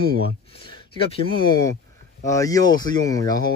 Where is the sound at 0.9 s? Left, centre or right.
Centre.